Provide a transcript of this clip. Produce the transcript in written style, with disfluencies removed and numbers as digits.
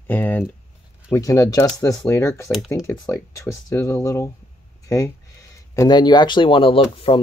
And we can adjust this later because I think it's like twisted a little. Okay. And then you actually want to look from